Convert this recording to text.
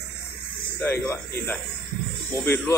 Đây các bạn nhìn này, mù mịt luôn.